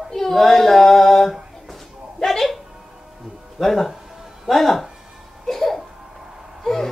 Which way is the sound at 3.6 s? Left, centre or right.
Centre.